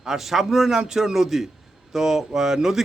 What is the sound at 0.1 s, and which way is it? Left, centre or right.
A man's voice, centre.